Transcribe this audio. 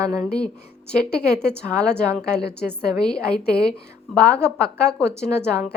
అండి. చెట్టుకైతే చాలా జాంకాయలు వచ్చేసాయి. అయితే బాగా పక్కాకు వచ్చిన జాంకాయ.